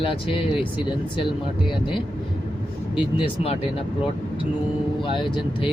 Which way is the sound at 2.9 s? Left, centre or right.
Left.